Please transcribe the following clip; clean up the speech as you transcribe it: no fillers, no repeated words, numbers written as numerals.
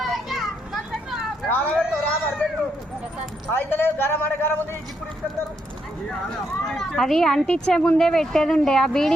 అయితే గరం అంటే గరం ఉంది, ఇప్పుడు ఇస్తారు. అది అంటించే ముందే పెట్టేది ఉండే ఆ బీడి.